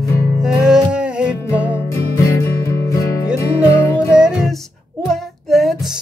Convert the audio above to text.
I hate Mom. You know that is why that.